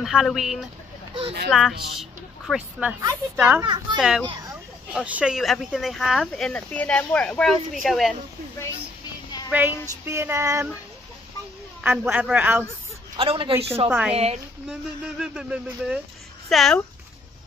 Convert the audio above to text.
Halloween slash Christmas stuff. So I'll show you everything they have in B&M. Where else are we going? Range, B&M, and whatever else I don't want to go we can shopping. find. So.